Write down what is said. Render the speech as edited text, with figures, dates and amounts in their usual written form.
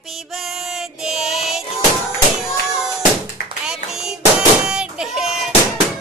Happy birthday to you. Happy birthday.